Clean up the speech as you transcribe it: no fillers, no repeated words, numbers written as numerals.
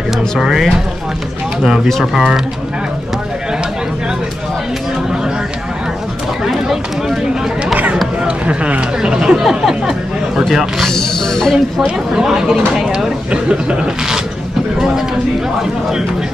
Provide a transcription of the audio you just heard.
I'm sorry. The V-Star Power. Archeops. I didn't plan for not getting KO'd.